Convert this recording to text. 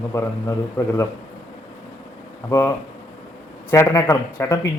പറയുന്നൊരു പ്രകൃതം. അപ്പോൾ ചേട്ടനേക്കാളും ചേട്ടൻ.